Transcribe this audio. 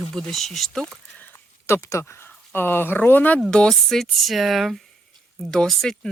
Буде 6 штук. Тобто грона досить.